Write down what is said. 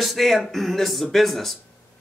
Understand, this is a business.